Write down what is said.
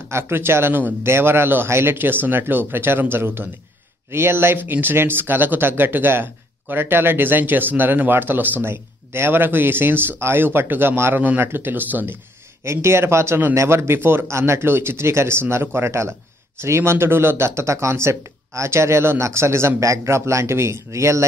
అకృత్యాలను దేవరాలో highlight చేస్తున్నట్లు ప్రచారం జరుగుతుంది. Real life incidents కథకు తగ్గట్టుగా కొరటాల డిజైన్ చేస్తున్నారని వార్తలు వస్తున్నాయి. దేవరకు ఈ సీన్స్ ఆయువు పట్టుగా మారనున్నట్లు తెలుస్తుంది. ఎన్టీఆర్ పాత్రను నెవర్ బిఫోర్ అన్నట్లు చిత్రీకరిస్తున్నారు కొరటాల. శ్రీమంతుడులో దత్తత కాన్సెప్ట్, ఆచార్యలో నక్సలిజం బ్యాక్డ్రాప్ లాంటివి రియల్